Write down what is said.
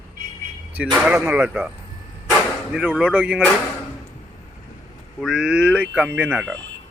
ചില്ലറൊന്നുള്ള കേട്ടോ. ഇതിന്റെ ഉള്ളോട്ട് നോക്കി നിങ്ങൾ, ഫുള്ള് കമ്പി തന്നെ കേട്ടോ.